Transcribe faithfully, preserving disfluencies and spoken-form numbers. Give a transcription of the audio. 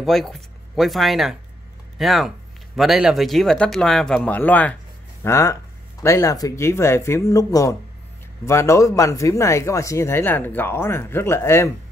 Quay wifi nè, thấy không? Và đây là vị trí về tách loa và mở loa. Đó, đây là vị trí về phím nút nguồn. Và đối với bàn phím này các bạn sẽ nhìn thấy là gõ nè rất là êm.